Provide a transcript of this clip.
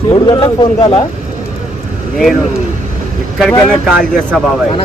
3 గంటలకు ఫోన్ కాలా? నేను ఎక్కడికైనా కాల్ చేస్తా బాబాయ్.